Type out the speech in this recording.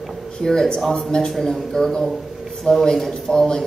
Hear its off-metronome gurgle, flowing and falling.